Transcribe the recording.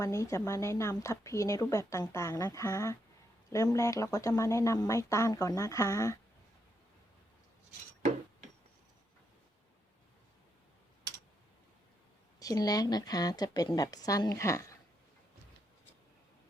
วันนี้จะมาแนะนำทัพพีในรูปแบบต่างๆนะคะ เริ่มแรกเราก็จะมาแนะนำไม้ตาลก่อนนะคะ ชิ้นแรกนะคะจะเป็นแบบสั้นค่ะ